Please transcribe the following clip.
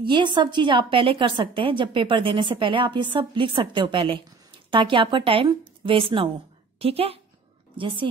ये सब चीज आप पहले कर सकते हैं, जब पेपर देने से पहले आप ये सब लिख सकते हो पहले, ताकि आपका टाइम वेस्ट ना हो, ठीक है। जैसे।